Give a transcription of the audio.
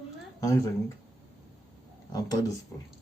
Hangi takımdı? Antalyaspor.